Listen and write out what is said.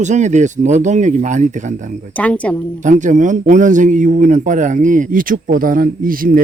수성에 대해서 노동력이 많이 들어간다는 거죠. 장점은요? 장점은 5년생 이후에는 발양이 이축보다는 20